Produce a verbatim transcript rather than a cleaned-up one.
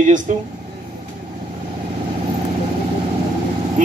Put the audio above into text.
తెలియజేస్తూ.